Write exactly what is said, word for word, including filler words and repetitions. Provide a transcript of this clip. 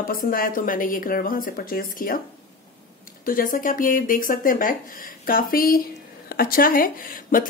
पसंद आया तो मैंने ये कलर वहां से परचेज किया। तो जैसा कि आप ये देख सकते हैं, बैग काफी अच्छा है, मतलब।